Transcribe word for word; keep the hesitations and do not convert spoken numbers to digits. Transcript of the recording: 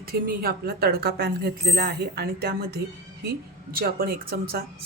इथे मी आपला तडका पॅन घेतलेला आहे आणि त्यामध्ये ही जी आपण एक चमचा.